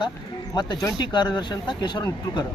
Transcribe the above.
ಮತ್ತು ಜಂಟಿ ಕಾರ್ಯದರ್ಶಿ ಅಂತ ಕೇಶವ ನಿಟ್ಟೂರ್ಕರ್.